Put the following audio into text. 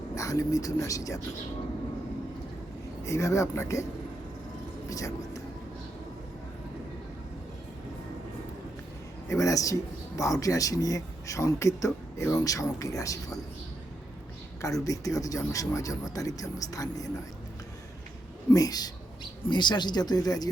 না হলে মিথুন রাশি জাতক। এইভাবে আপনাকে বিচার করতে হবে। এবার আসছি 12টি রাশি নিয়ে সংক্ষিপ্ত এবং সামগ্রিক রাশিফল। কারোর ব্যক্তিগত জন্ম সময়, জন্ম তারিখ, জন্মস্থান নিয়ে নয়। মেষ রাশি জাতকদের আজকে।